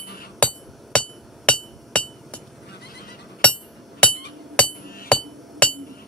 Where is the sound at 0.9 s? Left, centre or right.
Centre.